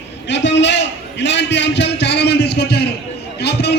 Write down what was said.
గతంలో ఇలాంటి అంశాలు చాలా మంది తీసుకొచ్చారు. గతంలో.